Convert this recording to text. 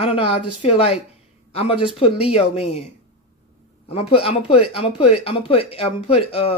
I don't know. I just feel like I'm gonna just put Leo men. I'm gonna put.